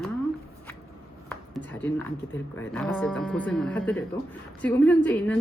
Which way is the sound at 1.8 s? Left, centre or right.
Centre.